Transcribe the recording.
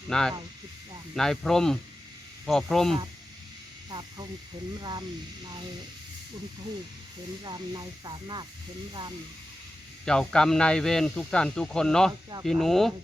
นาย เต่าคิดรำ นายพรหมพ่อพรหม ตาพรหมเข็มรำนายบุญทูเข็มรำนายสามารถเข็มรำ เจ้ากรรมนายเวรทุกท่านทุกคนเนาะพี่หนู